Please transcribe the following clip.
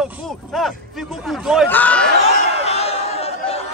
Cu, ah, ficou com dois.